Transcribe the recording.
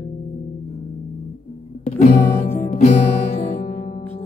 Brother, brother.